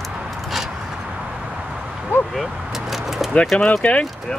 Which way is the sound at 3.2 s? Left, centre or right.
Centre.